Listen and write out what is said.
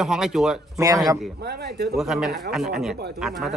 ของไอ้โจ แม่นครับ ไม่ เธอ โอ้ย คันแม่นอันเนี้ยอัดมา